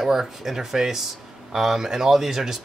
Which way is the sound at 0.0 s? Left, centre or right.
Centre.